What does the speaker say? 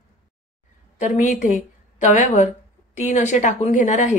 तर मी इथे तव्यावर 3 असे टाकून घेणार आहे.